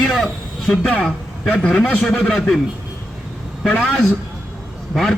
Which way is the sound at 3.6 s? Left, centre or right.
Centre.